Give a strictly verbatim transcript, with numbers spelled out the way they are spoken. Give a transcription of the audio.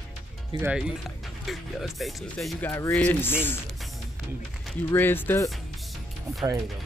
You got you, yo, stay tuned. Say you got riz. You rizzed up. I'm crazy.